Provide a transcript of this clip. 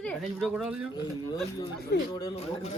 ಗಣೇಶ್ ಬಿಡೋ ಕೊಡಲ್ಲ.